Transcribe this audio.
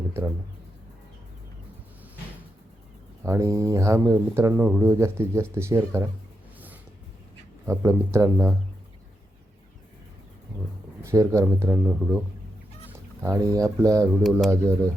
मित्रांनो. आणि हा मित्रांनो, व्हिडिओ जास्तीत जास्त शेअर करा, आपल्या मित्रांना शेअर करा मित्रांनो व्हिडिओ. आणि आपल्या व्हिडिओला जर